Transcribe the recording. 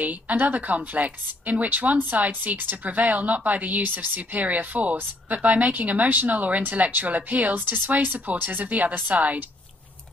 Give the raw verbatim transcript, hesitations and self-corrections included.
And other conflicts, in which one side seeks to prevail not by the use of superior force, but by making emotional or intellectual appeals to sway supporters of the other side.